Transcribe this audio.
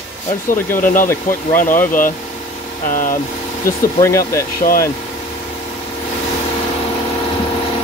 I just sort of give it another quick run over, just to bring up that shine.